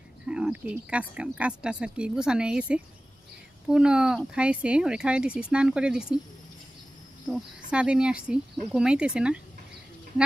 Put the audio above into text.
আর কি কাজ টাজ আর কি গুছানো হয়ে গেছে। পূর্ণ খাইছে, ওরে খাইয়ে দিছি, স্নান করে দিছি। তো ছাদে নিয়ে আসছি, ও ঘুমাইতেছে না।